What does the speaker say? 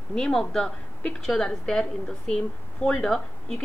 name of the picture that is there in the same folder.